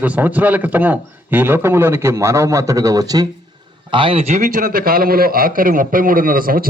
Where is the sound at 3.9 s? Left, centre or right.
Right.